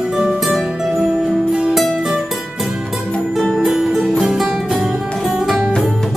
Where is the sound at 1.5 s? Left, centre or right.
Centre.